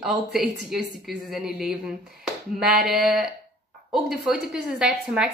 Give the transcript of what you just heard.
Altijd de juiste keuzes in je leven. Maar ook de foute keuzes die je hebt gemaakt.